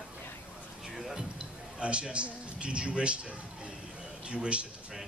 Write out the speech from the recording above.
Did you hear that? She asked, do you wish that the franchise